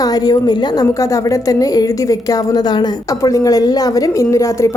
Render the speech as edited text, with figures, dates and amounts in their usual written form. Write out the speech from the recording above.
കാര്യവുമില്ല. നമുക്കത് അവിടെ തന്നെ എഴുതി വെക്കാവുന്നതാണ്. അപ്പോൾ നിങ്ങളെല്ലാവരും ഇന്നു രാത്രി.